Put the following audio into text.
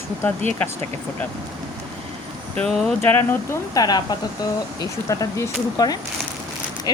সুতা দিয়ে কাজটাকে ফোটাবেন। তো যারা নতুন তারা আপাতত এই সুতাটা দিয়ে শুরু করেন।